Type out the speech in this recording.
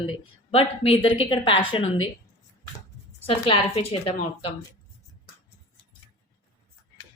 But మీ ఇద్దరికి ఇక్కడ passion ఉంది. సార్, క్లారిఫై చేద్దాం అవుట్కమ్.